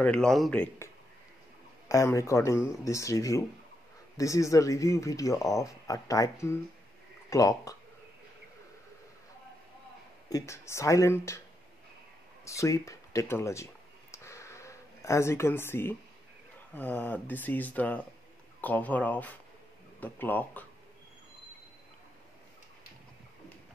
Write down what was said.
A long break, I am recording this review. This is the review video of a Titan clock with silent sweep technology. As you can see, this is the cover of the clock.